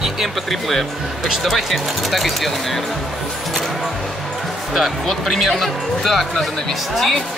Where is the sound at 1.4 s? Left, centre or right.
Centre.